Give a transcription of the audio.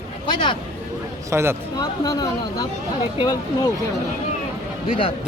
কয় দাঁত? ছয় দাঁত। না না না, দাঁত কেবল দুই দাঁত।